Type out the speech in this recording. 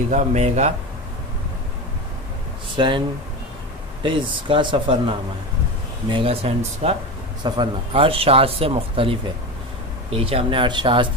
का मेगा सेंटिस का सफ़रनामा है। मेगा सेंट्स का सफ़रनामा अर्थशास्त्र से मुख्तलिफ है। पीछे हमने अर्थशास्त्र।